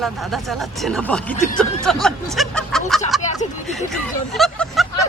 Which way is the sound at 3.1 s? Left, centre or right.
Centre.